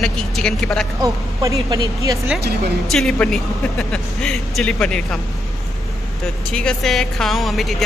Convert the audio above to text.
কি চিকেন কিবা এটা, অ' পনীৰ, পনীৰ কি আছিলে? Chilli paneer. Chilli paneer, chilli paneer খাম। তো ঠিক আছে, খাওঁ আমি তেতিয়া।